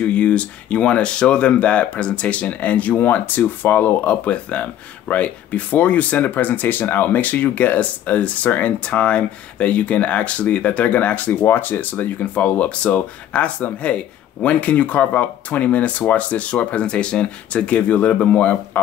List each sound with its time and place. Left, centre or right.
0.0 s speech: left